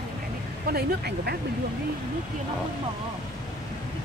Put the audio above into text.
Con lấy nước ảnh của bác bình thường đi, nước kia nó hơi mờ.